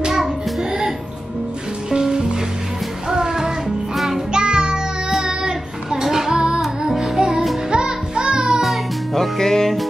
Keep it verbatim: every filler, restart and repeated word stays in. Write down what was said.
Oke.